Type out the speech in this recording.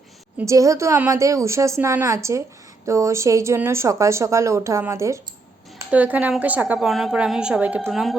যেহেতু আমাদের উষা স্নান আছে, তো সেই জন্য সকাল সকাল ওঠা আমাদের। তো এখানে আমাকে শাঁখা পরানোর পর আমি সবাইকে প্রণাম।